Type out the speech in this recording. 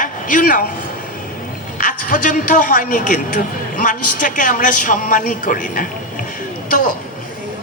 আজ পর্যন্ত হয়নি, কিন্তু মানুষটাকে আমরা সম্মানই করি না। তো।